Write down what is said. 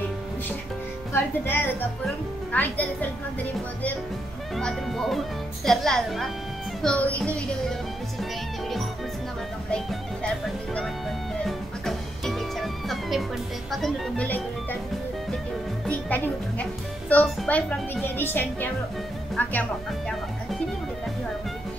படுத்துட்டேன். அதுக்கப்புறம் நாளைக்கு தான் ரிசல்ட்லாம் தெரியும் போது பார்த்துட்டு போவோம், தெரில அதெல்லாம். ஸோ இந்த வீடியோ இதை பிடிச்சிருக்கேன். இந்த வீடியோ உங்களுக்கு பிடிச்சிருந்தா மறக்காம லைக் பண்ணிட்டு, ஷேர் பண்ணிட்டு, கமெண்ட் பண்ணிட்டு, மறக்காம சேனல் சப்ஸ்கிரைப் பண்ணிட்டு பக்கத்தில் இருக்க பெல் ஐக்கனை தட்டி விட்டுருங்க. So bye from Vijay and camera. Camera அது சின்ன தட்டி வர முடியும்.